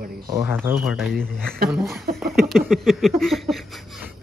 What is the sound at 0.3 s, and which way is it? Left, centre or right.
A man's voice, centre.